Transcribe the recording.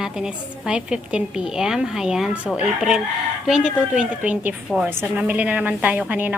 Natin is 5:15 p.m. Ayan, so April 22, 2024. So, namili na naman tayo kanina.